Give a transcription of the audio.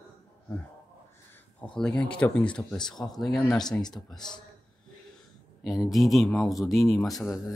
Xohlagan kitobingizni topasiz, xohlagan narsangizni topasiz. Ya'ni diniy mavzu, diniy masalalar.